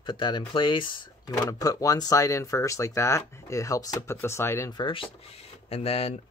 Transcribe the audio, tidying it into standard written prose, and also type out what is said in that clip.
Put that in place. You want to put one side in first like that. It helps to put the side in first. And then